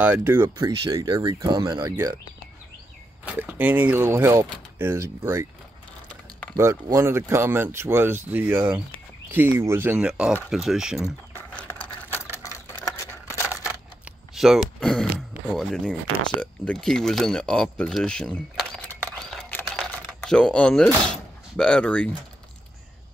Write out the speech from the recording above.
I do appreciate every comment I get. Any little help is great. But one of the comments was the key was in the off position. So, oh, I didn't even catch that. The key was in the off position. So on this battery,